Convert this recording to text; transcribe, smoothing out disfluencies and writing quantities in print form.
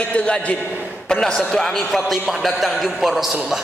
Kita rajin. Pernah satu hari Fatimah datang jumpa Rasulullah.